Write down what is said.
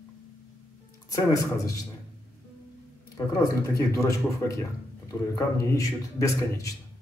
Цены сказочные. Как раз для таких дурачков, как я, которые камни ищут бесконечно.